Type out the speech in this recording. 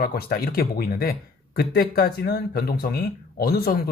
것이다. 이렇게 보고 있는데 그때까지는 변동성이 어느 정도